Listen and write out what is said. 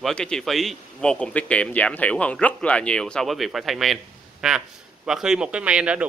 Với cái chi phí vô cùng tiết kiệm, giảm thiểu hơn rất là nhiều so với việc phải thay main ha. Và khi một cái main đã được